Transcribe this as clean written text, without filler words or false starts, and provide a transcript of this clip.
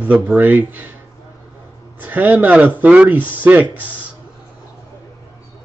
The break. 10 out of 36.